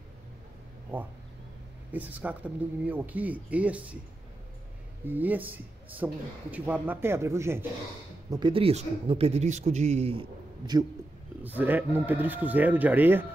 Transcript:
Ó, esses cactos amendoim aqui, esse e esse são cultivados na pedra, viu, gente? No pedrisco. No pedrisco num pedrisco zero de areia.